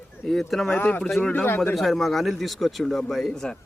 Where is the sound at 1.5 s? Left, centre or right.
Left.